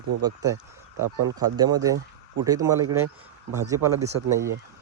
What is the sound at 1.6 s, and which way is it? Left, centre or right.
Speech, centre.